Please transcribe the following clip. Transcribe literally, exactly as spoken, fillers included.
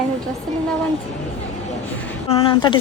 ಡ್ರೆಸ್ಸಲ್ಲಿಂದ ಬಂತು ನೋಡೋಣ ಅಂತ.